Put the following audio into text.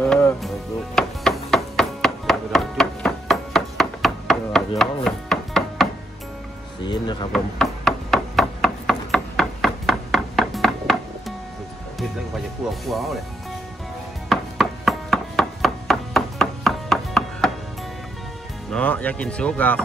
อ จุ จุ เดี๋ยวเลย ซี้นนะครับผม เห็ดแล้วก็ไปจะคั่ว คั่วเอาเลย เนาะ อยากกินสุกก็